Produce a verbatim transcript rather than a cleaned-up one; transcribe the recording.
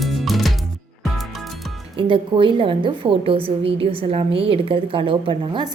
இந்த கோயிலில் வந்து ஃபோட்டோஸு, வீடியோஸ் எல்லாமே எடுக்கிறதுக்கு அலோவ் பண்ணாங்க.